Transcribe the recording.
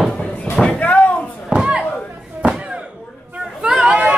Down. 1, 2, 3.